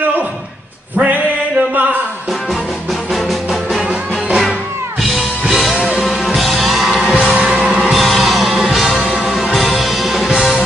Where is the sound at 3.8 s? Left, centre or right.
Centre.